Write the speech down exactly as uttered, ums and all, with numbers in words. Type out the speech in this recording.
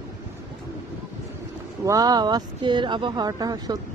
Wow, আজকের আবহাওয়াটা সত্যি।